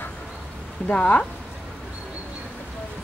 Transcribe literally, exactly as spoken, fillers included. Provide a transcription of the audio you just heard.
Да.